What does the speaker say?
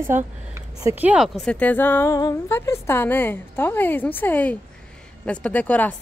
Ó. Isso aqui, ó, com certeza não vai prestar, né? Talvez, não sei. Mas pra decoração.